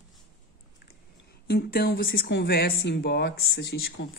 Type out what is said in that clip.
Então, vocês conversem em box, a gente